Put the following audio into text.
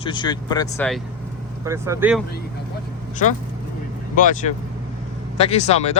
Чуть-чуть присадив. Що? Бачив. Такий самий, да?